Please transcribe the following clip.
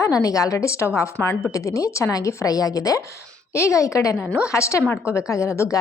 ನಾನೀಗ already stove off ಮಾಡಿಬಿಟ್ಟಿದ್ದೀನಿ, ಚೆನ್ನಾಗಿ fry ಆಗಿದೆ. ಈಗ ಈ ಕಡೆ ನಾನು ಅಷ್ಟೇ ಮಾಡ್ಕೋಬೇಕಾಗಿರೋದು.